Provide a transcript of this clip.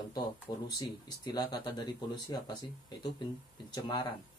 Contoh, polusi. Istilah kata dari polusi apa sih? Yaitu pencemaran.